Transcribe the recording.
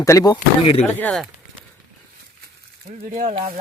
தள்ளி போ, தூக்கி எடுத்துக்கிட்டு. Full video.